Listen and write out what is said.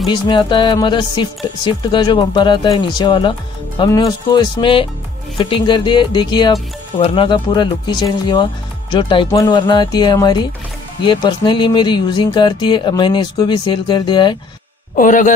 बीच में आता है हमारा स्विफ्ट का जो बम्पर आता है नीचे वाला, हमने उसको इसमें फिटिंग कर दिए। देखिए आप, वरना का पूरा लुक ही चेंज हुआ। जो टाइप 1 वरना आती है हमारी, ये पर्सनली मेरी यूजिंग कार थी, मैंने इसको भी सेल कर दिया है। और अगर